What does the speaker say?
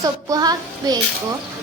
ಸೊಪ್ಪು ಹಾಕಬೇಕು.